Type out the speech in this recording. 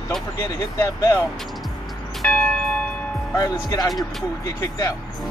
Don't forget to hit that bell. All right, let's get out of here before we get kicked out.